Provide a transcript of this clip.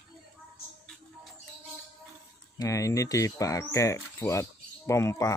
Nah, ini dipakai buat pompa